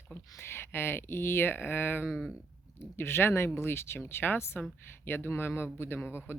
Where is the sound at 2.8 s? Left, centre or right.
Left.